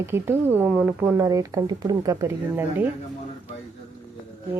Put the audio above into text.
ఇటు మునుపు ఉన్న రేట్ కంటే ఇప్పుడు ఇంకా పెరిగిందండి.